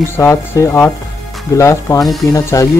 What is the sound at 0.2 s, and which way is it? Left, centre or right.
Speech, centre.